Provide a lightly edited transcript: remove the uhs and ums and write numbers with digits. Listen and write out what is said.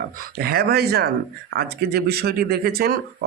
হ্যাঁ ভাইজান, আজকে যে বিষয়টি দেখেছেন।